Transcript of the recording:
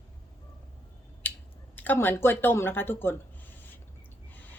ก็เหมือนกล้วยต้มนะคะทุกคน